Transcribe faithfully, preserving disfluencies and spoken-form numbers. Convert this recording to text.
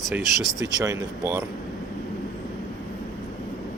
Із шести чайних пар.